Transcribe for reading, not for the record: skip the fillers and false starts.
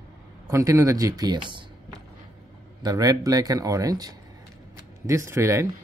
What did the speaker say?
Continue the GPS. The red, black and orange, this three line.